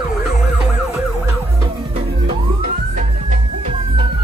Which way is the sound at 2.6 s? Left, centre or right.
Right.